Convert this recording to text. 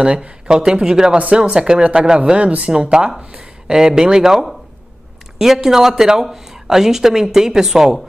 Né? Que é o tempo de gravação, se a câmera está gravando, se não tá. É bem legal. E aqui na lateral a gente também tem, pessoal,